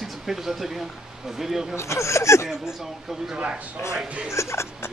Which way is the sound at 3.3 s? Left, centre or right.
Right.